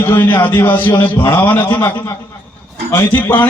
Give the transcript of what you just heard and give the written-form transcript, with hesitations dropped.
જોઈને આદિવાસીઓને ભણાવવા નથી માંગતા. અહીંથી પાણી.